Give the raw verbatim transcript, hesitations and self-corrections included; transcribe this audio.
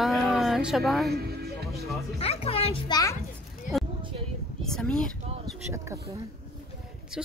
شبعان. أنا كمان شبعت. سمير، شوف شقد كبران. شوف.